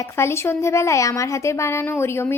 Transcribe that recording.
এক ফালি সন্ধেবেলায় আমার হাতে বানানো ওরিও।